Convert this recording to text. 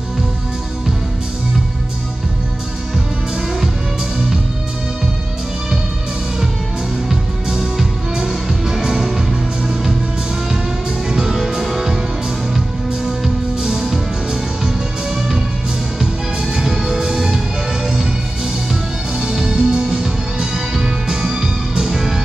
(no speech)